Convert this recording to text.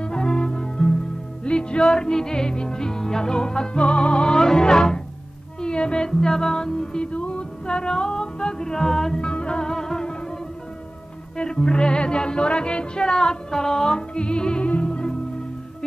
Li giorni de vigilia lo fa apposta, gli mette avanti tutta roba grassa. E il prete allora che ce l'ha l'occhi.